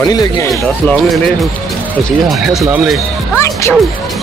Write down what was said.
पानी लेके आए, सलाम ले ले, सलाम ले।